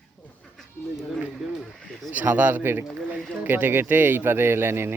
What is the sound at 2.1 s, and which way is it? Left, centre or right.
Speech, right.